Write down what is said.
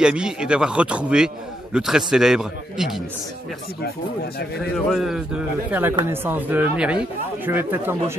Miami et d'avoir retrouvé le très célèbre Higgins. Merci beaucoup, je suis très heureux de faire la connaissance de Mary. Je vais peut-être l'embaucher.